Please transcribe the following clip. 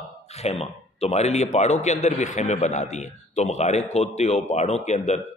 खैमा। तुम्हारे लिए पहाड़ों के अंदर भी खेमे बना दिए, तुम गारें खोदते हो पहाड़ों के अंदर।